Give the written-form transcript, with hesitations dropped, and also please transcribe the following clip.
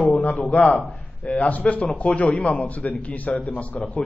などが、アスベストの工場、今もすでに禁止されてますから、工